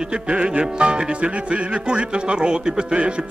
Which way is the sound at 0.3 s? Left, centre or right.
Right.